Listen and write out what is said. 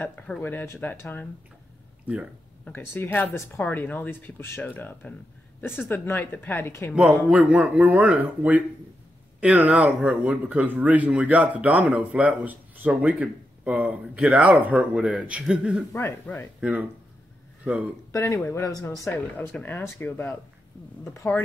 At Hurtwood Edge at that time? Yeah. Okay, so you had this party and all these people showed up, and this is the night that Patty came along. Well, we weren't in and out of Hurtwood because the reason we got the Domino flat was so we could get out of Hurtwood Edge. Right. You know, so. But anyway, what I was going to say, I was going to ask you about the party.